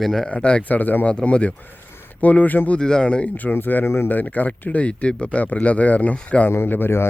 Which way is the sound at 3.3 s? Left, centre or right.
Left.